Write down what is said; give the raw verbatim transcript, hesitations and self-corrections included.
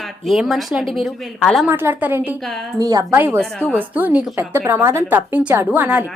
ఏం మనుషులండి మీరు, అలా మాట్లాడతారేంటి? మీ అబ్బాయి వస్తూ వస్తూ నీకు పెద్ద ప్రమాదం తప్పించాడు అనాలి.